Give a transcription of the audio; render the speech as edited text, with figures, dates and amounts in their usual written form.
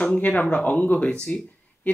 সংঘের আমরা অঙ্গ হয়েছি।